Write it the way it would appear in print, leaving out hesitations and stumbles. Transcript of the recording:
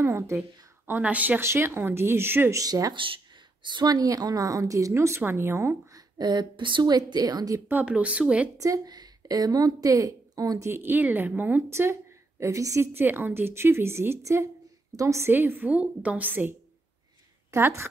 Monter. On a cherché, on dit je cherche. Soigner, on dit nous soignons. Souhaiter, on dit Pablo souhaite. Monter, on dit il monte. Visiter, on dit tu visites. Danser, vous dansez. 4.